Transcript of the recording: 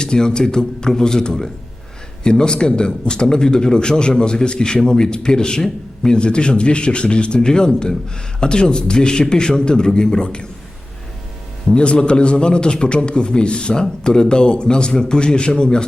Istniejącej tu propozytury. Jednostkę tę ustanowił dopiero książę mazowiecki Siemomyt I między 1249 a 1252 rokiem. Nie zlokalizowano też początków miejsca, które dało nazwę późniejszemu miastu.